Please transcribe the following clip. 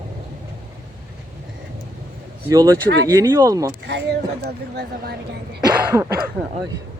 Yol açıldı. Yeni yol mu? Kamyonuma dondurma zamanı geldi. Ay.